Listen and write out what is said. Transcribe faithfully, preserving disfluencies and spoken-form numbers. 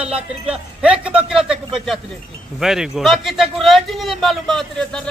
लाख रुपया एक बकरा तक बचत देती। Very good. बाकी तक रेटिंग दे मालूमात रे।